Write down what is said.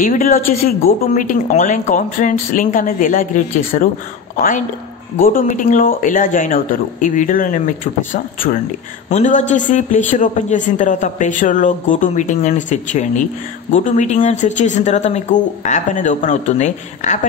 ఈ వీడియోలో వచ్చేసి go to meeting online conference link అనేది ఎలా క్రియేట్ చేస్తారు and go to మీటింగ్లో ఎలా జాయిన్ అవుతారు ఈ వీడియోలో నేను మీకు చూపిస్తాను, చూడండి. ముందుగా వచ్చేసి play store open చేసిన తర్వాత ప్లే స్టోర్లో go to meeting అని సెర్చ్ చేయండి. Go to meeting అని సెర్చ్ చేసిన తర్వాత మీకు యాప్ అనేది ఓపెన్ అవుతుంది. యాప్